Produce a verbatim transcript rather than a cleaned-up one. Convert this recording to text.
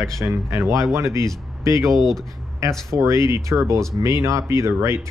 And why one of these big old S four eighty turbos may not be the right